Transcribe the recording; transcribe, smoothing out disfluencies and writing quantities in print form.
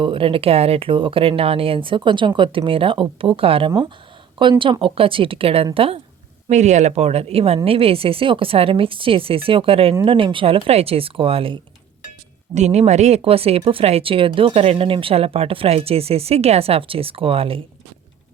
2 క్యారెట్లు, ఒక 2 ఆనియన్స్, కొంచెం కొత్తిమీర, ఉప్పు, కారము, కొంచెం ఒక్క చిటికెడంతా మిరియాల పౌడర్, ఇవన్నీ వేసేసి ఒకసారి మిక్స్ చేసేసి ఒక 2 నిమిషాలు ఫ్రై చేసుకోవాలి. దీన్ని మరీ ఎక్కువసేపు ఫ్రై చేయొద్దు. ఒక 2 నిమిషాల పాటు ఫ్రై చేసేసి గ్యాస్ ఆఫ్ చేసుకోవాలి.